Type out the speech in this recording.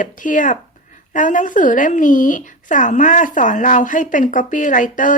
ยบเทียบ แล้วหนังสือเล่มนี้สามารถสอนเราให้เป็น Copywriter